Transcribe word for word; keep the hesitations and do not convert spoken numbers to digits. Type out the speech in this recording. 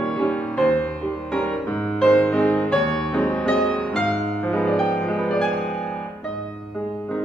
(no speech)